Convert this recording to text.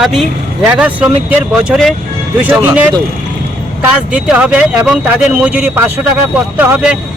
দাবি, রেগা শ্রমিকদের বছরে 200 দিনের কাজ দিতে হবে এবং তাদের মজুরি 500 টাকা করতে হবে।